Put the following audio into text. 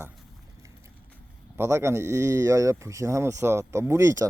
바닷가는 이 푹신하면서 또 물이 있잖아.